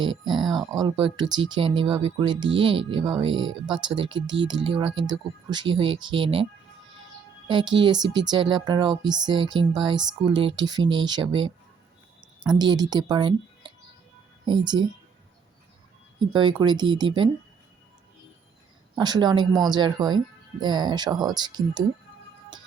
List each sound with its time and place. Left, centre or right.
0.0 s speech: centre
7.7 s speech: centre
12.5 s speech: centre
16.3 s speech: centre
18.9 s speech: centre